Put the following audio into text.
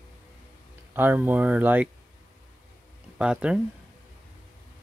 Armor-like pattern.